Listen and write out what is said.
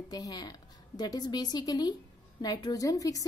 हैं, that is basically nitrogen fixation.